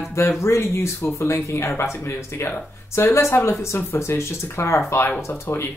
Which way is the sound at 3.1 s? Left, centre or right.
Left.